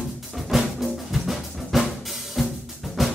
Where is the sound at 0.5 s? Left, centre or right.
Centre.